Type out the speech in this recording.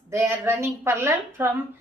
They are running parallel from